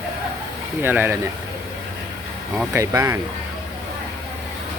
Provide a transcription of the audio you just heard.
นี่อะไรล่ะเนี่ย อ๋อ ไก่บ้าน